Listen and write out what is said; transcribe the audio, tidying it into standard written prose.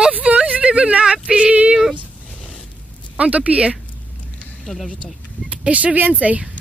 O, fu, się tego napił! On to pije. Dobra, rzucaj. Jeszcze więcej.